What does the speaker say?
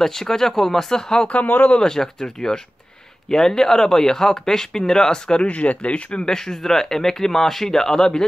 Çıkacak olması halka moral olacaktır diyor. Yerli arabayı halk 5000 lira asgari ücretle, 3500 lira emekli maaşıyla alabilir.